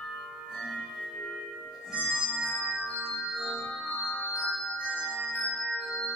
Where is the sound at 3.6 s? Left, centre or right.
Centre.